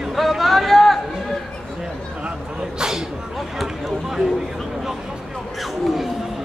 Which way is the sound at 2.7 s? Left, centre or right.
Centre.